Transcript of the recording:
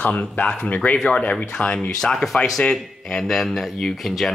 Come back from your graveyard every time you sacrifice it, and then you can generate.